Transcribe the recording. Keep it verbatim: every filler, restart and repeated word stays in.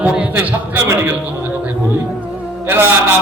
Satkhira medical কলেজের কথাই বলি, এরা।